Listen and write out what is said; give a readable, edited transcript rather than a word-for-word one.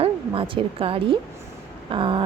মাছের কারি আর।